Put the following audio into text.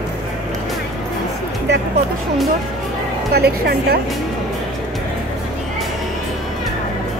দেখো কত সুন্দর কালেকশনটা।